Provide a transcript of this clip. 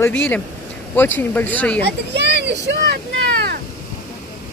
Ловили. Очень большие. Адриан, еще одна!